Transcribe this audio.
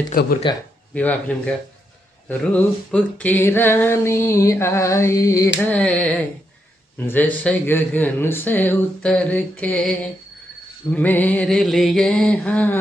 कपूर का विवाह फिल्म का रूप की रानी आई है जैसे गगन से उतर के मेरे लिए। हाँ।